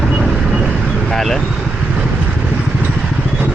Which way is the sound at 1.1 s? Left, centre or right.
Centre.